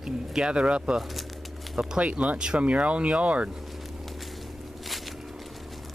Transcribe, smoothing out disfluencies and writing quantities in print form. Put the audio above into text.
Gather up a plate lunch from your own yard.